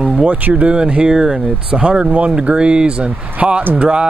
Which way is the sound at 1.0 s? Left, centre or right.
Centre.